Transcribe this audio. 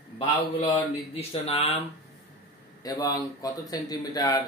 বাহুগুলোর নির্দিষ্ট নাম এবং কত সেন্টিমিটার।